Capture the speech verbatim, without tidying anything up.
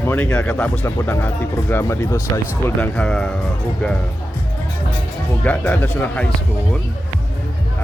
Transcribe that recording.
Morning, ah, katapos lang po ng ating programa dito sa school ng uh, Huga, Hugada National High School.